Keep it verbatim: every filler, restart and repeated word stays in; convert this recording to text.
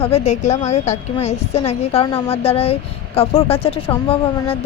হবে। দেখলাম আগে কাকিমা এসছে নাকি, কারণ আমার দ্বারাই কাপড় কাচাটা সম্ভব হবে না।